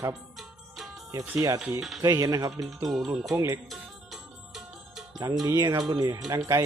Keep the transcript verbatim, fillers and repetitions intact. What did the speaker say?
ครับ FC อาจจะเคยเห็นนะครับ เป็นตู้รุ่นโค้งเหล็ก ดังดีนะครับรุ่นนี้ดังไกล